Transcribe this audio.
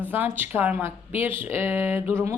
Çıkarmak, bir durumu.